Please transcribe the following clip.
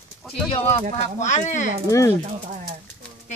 Tsis yog kuv has kuv ab ne.